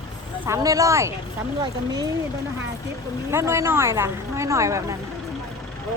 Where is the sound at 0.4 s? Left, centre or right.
Centre.